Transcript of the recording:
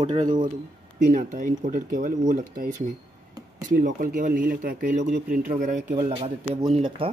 जो पिन आता है, इम्पोर्टेड केबल, वो लगता है इसमें। इसमें लोकल केबल नहीं लगता है। कई लोग जो प्रिंटर वगैरह का केबल लगा देते हैं वो नहीं लगता।